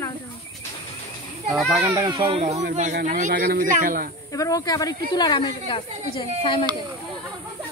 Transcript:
বাগান টাগান সব আমের বাগান, আমের বাগানের মধ্যে খেলা। এবার ওকে আবার একটু তুলার আমের গাছ, ওই যে সাইমাকে।